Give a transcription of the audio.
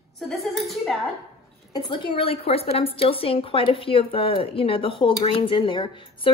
So this isn't too bad. It's looking really coarse, but I'm still seeing quite a few of the, you know, the whole grains in there. So